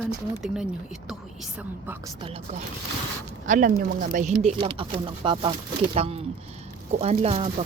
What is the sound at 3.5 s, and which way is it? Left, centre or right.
Speech, right.